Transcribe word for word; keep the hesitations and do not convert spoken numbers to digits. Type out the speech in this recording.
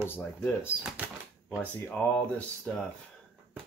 Like this. Well, I see all this stuff.